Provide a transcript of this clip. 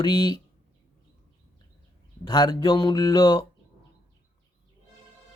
ধার্য মূল্য।